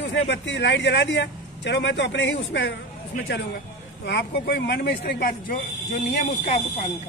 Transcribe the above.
उसने बत्ती लाइट जला दिया, चलो मैं तो अपने ही उसमें चलूंगा। तो आपको कोई मन में इस तरह की बात, जो नियम उसका आपको पालन करना।